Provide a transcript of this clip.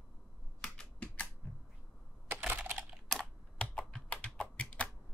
(no speech)